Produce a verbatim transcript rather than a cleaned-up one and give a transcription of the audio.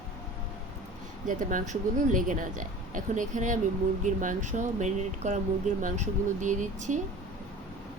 যাতে মাংসগুলো লেগে না যায়। এখন এখানে আমি মুরগির মাংস, ম্যারিনেট করা মুরগির মাংসগুলো দিয়ে দিচ্ছি।